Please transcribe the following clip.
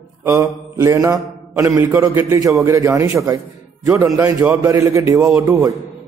લેના અને મિલકતો કેટલી છે વગેરે જાણી શકાય. જો ધંધાની જવાબદારી એટલે કે દેવા વધુ હોય.